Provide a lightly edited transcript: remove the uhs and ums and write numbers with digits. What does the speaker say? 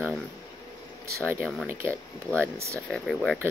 So I didn't want to get blood and stuff everywhere.